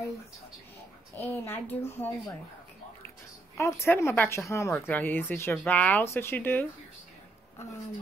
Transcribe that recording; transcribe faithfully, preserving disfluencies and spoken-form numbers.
And I do homework. Oh, tell them about your homework. Is it your vowels that you do? Um.